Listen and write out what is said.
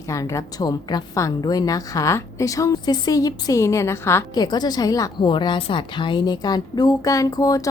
การรับชมรับฟังด้วยนะคะ ในช่องซิสซี่ยิปซีเนี่ยนะคะ เกดก็จะใช้หลักโหราศาสตร์ไทยในการดูการโคจ